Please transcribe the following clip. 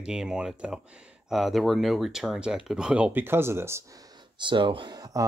Game on it though. There were no returns at Goodwill because of this. So.